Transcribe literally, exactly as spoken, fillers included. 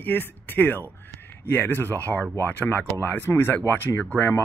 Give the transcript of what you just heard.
Is Till. Yeah, this is a hard watch. I'm not gonna lie. This movie's like watching your grandma.